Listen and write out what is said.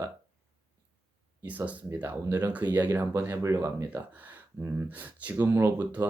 있었습니다. 오늘은 그 이야기를 한번 해보려고 합니다. 지금으로부터